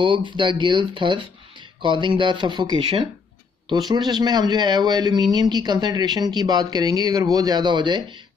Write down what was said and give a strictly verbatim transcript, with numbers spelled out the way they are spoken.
The gills, thus causing the suffocation. तो students, इसमें हम जो है वो एल्यूमिनियम की कंसंट्रेशन की बात करेंगे। अगर वो ज़्यादा हो जाए।